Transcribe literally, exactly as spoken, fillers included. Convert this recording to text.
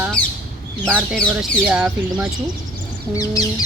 બાર તેર વર્ષથી આ ફિલ્ડમાં છું હું.